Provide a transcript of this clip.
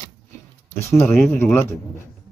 Es una rellena de chocolate.